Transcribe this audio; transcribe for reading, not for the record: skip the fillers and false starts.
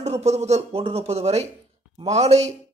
12:30 முதல் 1:30 வரை, மாலை.